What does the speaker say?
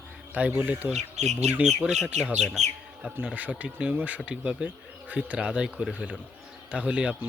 তাই বলে তো এই ভুল নিয়ে পড়ে থাকলে হবে না। আপনারা সঠিক নিয়মে সঠিকভাবে ফিতরা আদায় করে ফেলুন, তাহলে।